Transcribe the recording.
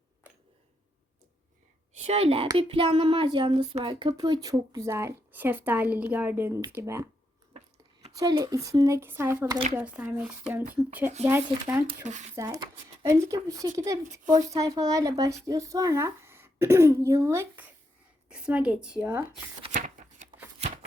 Şöyle bir planlama ajandası var. Kapı çok güzel. Şeftalili gördüğünüz gibi. Şöyle içindeki sayfaları göstermek istiyorum. Çünkü gerçekten çok güzel. Önceki bu şekilde bir tık boş sayfalarla başlıyor. Sonra yıllık kısma geçiyor.